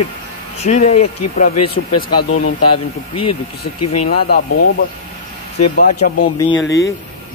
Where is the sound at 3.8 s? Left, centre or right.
Left.